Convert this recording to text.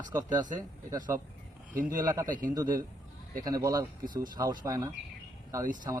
করতে আছে। এটা সব হিন্দু এলাকাতে হিন্দুদের এখানে বলার কিছু সাহস পায় না, তার ইচ্ছা।